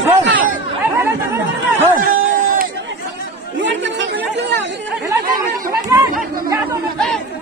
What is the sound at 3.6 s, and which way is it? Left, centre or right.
Chatter, right.